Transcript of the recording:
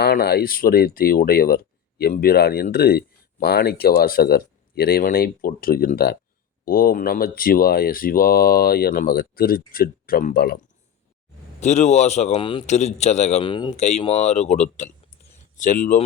ஐஸ்வர்யத்தை உடையவர் எம்பிரான் என்று மாணிக்க வாசகர் இறைவனை போற்றுகின்றார். ஓம் நமச்சிவாய சிவாய நமக. திருச்சிற்றம்பலம். திருவாசகம் திருச்சதகம் கைமாறு கொடுத்தல். செல்வம்.